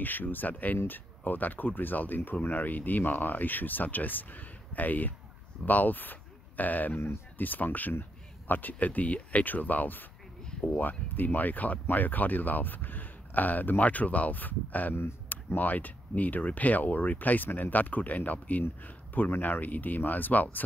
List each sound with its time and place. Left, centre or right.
0.0 s speech: left